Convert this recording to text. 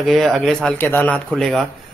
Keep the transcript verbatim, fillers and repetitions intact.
अगले साल केदारनाथ खुलेगा।